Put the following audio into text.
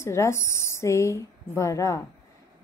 रस से भरा।